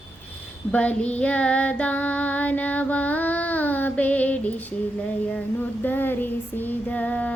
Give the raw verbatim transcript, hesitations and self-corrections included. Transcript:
ಬಲಿಯ ದಾನವ ಬೇಡಿ ಶಿಲೆಯನುದ್ಧರಿಸಿದ.